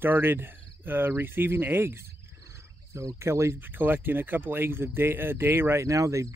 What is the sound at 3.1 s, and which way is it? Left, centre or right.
Speech, right.